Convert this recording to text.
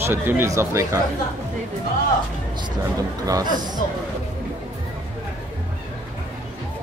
شادين les Africains عندهم classe.